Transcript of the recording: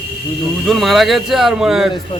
দুজন মারা গেছে আর মানে।